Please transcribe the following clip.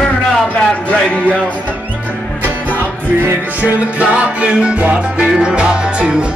Turn off that radio. I'm pretty sure the cop knew what we were up to.